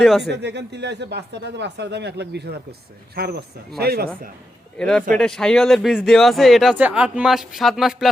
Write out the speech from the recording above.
দেওয়া আছে। যেখান থেকে আছে বাচ্চাটা, বাচ্চার দাম 1,20,000 করছে, ষাঁড় বাচ্চা, সেই বাচ্চা। এটা পেটে শাহিওয়ালের বীজ দেওয়া আছে। এটা হচ্ছে 8 মাস 7 মাস প্লাস।